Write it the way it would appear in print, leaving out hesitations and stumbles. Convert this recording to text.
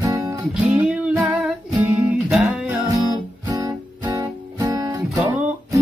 嫌いだよ。